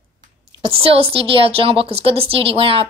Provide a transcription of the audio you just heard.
But still, the Stevie Jungle Book is good. The Stevie went out.